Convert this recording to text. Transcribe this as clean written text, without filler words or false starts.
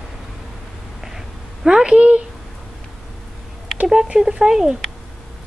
Rocky! Get back to the fighting.